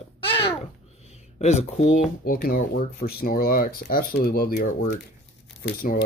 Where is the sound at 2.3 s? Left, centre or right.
Left.